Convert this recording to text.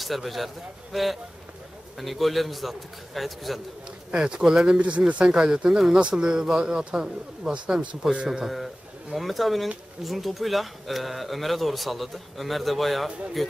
İşler becerdi ve hani gollerimizi de attık. Gayet güzeldi. Evet, gollerden birisini de sen kaydettin değil mi? Nasıl bahseder misin pozisyondan? Muhammed abinin uzun topuyla Ömer'e doğru salladı. Ömer de bayağı götürdü.